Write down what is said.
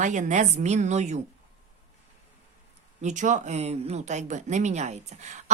Є незмінною. Нічого, ну, так якби не міняється.